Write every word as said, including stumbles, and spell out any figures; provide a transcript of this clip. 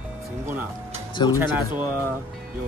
成功了。目前来说有。